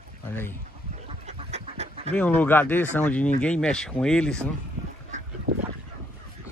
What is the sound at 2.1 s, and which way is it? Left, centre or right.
Speech, centre.